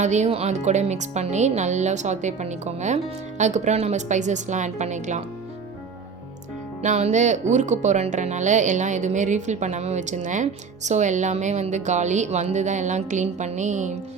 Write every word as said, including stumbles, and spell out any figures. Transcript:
அதையும் அது கூட மிக்ஸ் பண்ணி நல்லா சாத்தே பண்ணிக்கோங்க. அதுக்கப்புறம் நம்ம ஸ்பைசஸ்லாம் ஆட் பண்ணிக்கலாம். நான் வந்து ஊருக்கு போகிறேன்றனால எல்லாம் எதுவுமே ரீஃபில் பண்ணாமல் வச்சுருந்தேன். ஸோ எல்லாமே வந்து காலி. வந்து தான் எல்லாம் க்ளீன் பண்ணி.